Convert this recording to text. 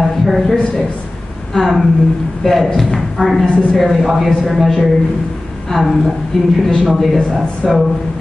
Characteristics that aren't necessarily obvious or measured in traditional data sets. So.